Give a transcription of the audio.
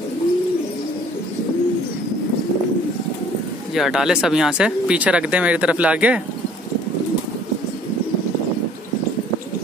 ये हटा ले सब यहाँ से, पीछे रख दे मेरी तरफ लाके।